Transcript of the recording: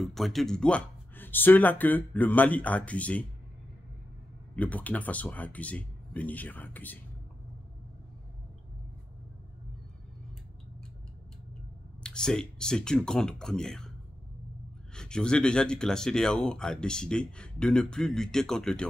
Pointer du doigt ceux-là que le Mali a accusés, le Burkina Faso a accusé, le Niger a accusé. C'est une grande première. Je vous ai déjà dit que la CEDEAO a décidé de ne plus lutter contre le terrorisme.